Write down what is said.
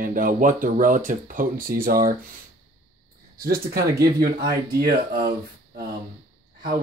And what the relative potencies are. So just to kind of give you an idea of how